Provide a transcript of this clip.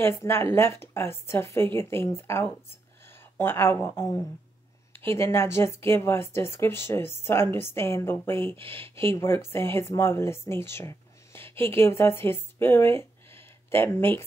Has not left us to figure things out on our own. He did not just give us the scriptures to understand the way he works in his marvelous nature. He gives us his spirit that makes